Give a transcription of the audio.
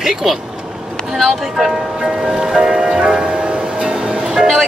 Pick one. And I'll pick one. No, wait.